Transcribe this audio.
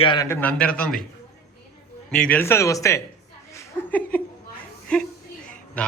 అంటే నందెడుతుంది, నీకు తెలుసు అది వస్తే.